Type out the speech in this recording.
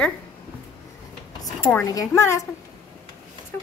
It's pouring again. Come on, Aspen.